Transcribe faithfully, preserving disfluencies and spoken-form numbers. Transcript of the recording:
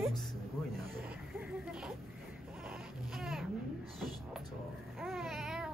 すごいね、あと。よいしょ。